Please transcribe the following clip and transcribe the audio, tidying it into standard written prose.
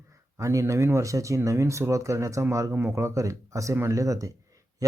आणि नवीन वर्षाची नवीन सुरुवात करण्याचा मार्ग मोकळा करेल असे मानले जाते.